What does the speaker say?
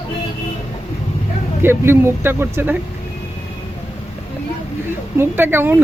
কেপলি মুখটা করছে দেখ, মুখটা কেমন।